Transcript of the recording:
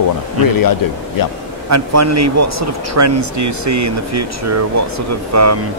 Corner. Really, I do, yeah. And finally, what sort of trends do you see in the future? What sort of